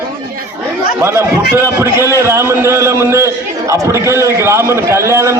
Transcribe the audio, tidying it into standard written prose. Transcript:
మనం పుట్టినప్పటికెళ్ళి రాముని దేవాలయం ఉంది, అప్పటికెళ్ళి రాముని కళ్యాణం.